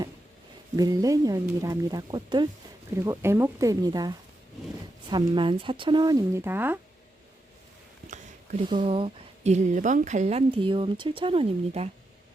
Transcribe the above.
밀레니엄이랍니다. 꽃들. 그리고 애목대입니다. 34,000원입니다. 그리고 1번 갈란디움 7,000원입니다.